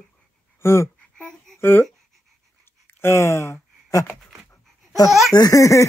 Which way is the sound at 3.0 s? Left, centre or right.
Left.